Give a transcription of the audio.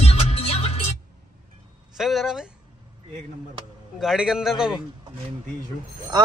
सही बता रहा भाई, एक नंबर बता रहा। गाड़ी के अंदर तो मेन थी इशू।